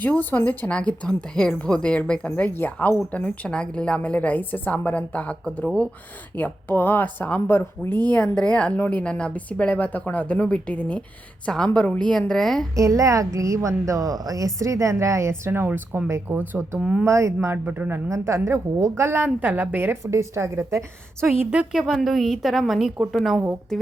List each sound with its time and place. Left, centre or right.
0.0 s speech: left
0.7 s a woman's voice: centre; by 7.9 s left
8.1 s a woman's voice: centre
12.7 s a woman's voice: right
16.7 s speech: centre
17.1 s a woman's voice: right
17.7 s speech: right
18.1 s a woman's voice: right
20.1 s a woman's voice: right
21.7 s a woman's voice: centre